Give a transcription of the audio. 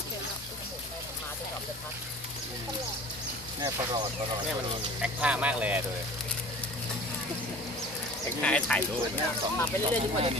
เนี่ยประหลอดประหลอด เนี่ยมันแอคท่ามากเลยอะดูเลย แอคท่าให้ถ่ายรูป ไปเรื่อยๆจนกว่าจะ